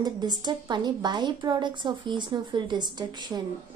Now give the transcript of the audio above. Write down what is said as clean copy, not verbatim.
வந்து டிஸ்ட்ரக்ட் பண்ணி by products of eosinophil destruction.